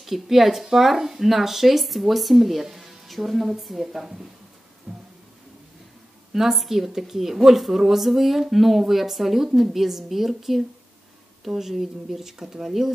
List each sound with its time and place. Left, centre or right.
0.0 s speech: centre
4.9 s a sound: centre
6.3 s speech: centre